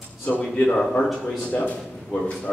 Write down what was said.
So we did our archway step where we started.